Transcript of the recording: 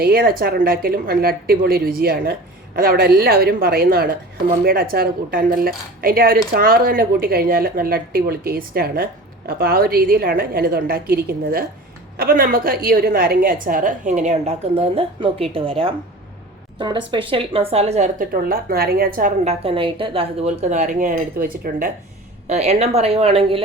ഏത് അച്ചാറുണ്ടാക്കിയാലും നല്ല അടിപൊളി രുചിയാണ്. അതവിടെ എല്ലാവരും പറയുന്നതാണ്, മമ്മിയുടെ അച്ചാർ കൂട്ടാൻ നല്ല, അതിന്റെ ആ ഒരു ചാറ് തന്നെ കൂട്ടിക്കഴിഞ്ഞാൽ നല്ല അടിപൊളി ടേസ്റ്റാണ്. അപ്പോൾ ആ ഒരു രീതിയിലാണ് ഞാനിത് ഉണ്ടാക്കിയിരിക്കുന്നത്. അപ്പോൾ നമുക്ക് ഈ ഒരു നാരങ്ങ അച്ചാർ എങ്ങനെയാണ് ഉണ്ടാക്കുന്നതെന്ന് നോക്കിയിട്ട് വരാം. നമ്മുടെ സ്പെഷ്യൽ മസാല ചേർത്തിട്ടുള്ള നാരങ്ങ അച്ചാർ ഉണ്ടാക്കാനായിട്ട് ഇതുപോലത്തെ നാരങ്ങ ഞാൻ എടുത്ത് വെച്ചിട്ടുണ്ട്. എണ്ണം പറയുവാണെങ്കിൽ